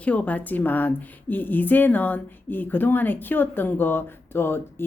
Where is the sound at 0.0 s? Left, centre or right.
Centre.